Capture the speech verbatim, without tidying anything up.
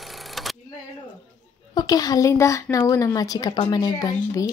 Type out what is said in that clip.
Okay, ಅಲ್ಲಿಂದ ನಾವು ನಮ್ಮ ಚಿಕ್ಕಪ್ಪ ಮನೆಗೆ ಬಂದ್ವಿ.